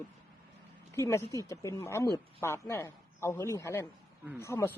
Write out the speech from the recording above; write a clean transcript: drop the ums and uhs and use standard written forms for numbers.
ที่แมนซิตี้จะเป็นม้ามืดปาดหน้าเอาเฮอร์ลิงฮาแลนด์เข้ามา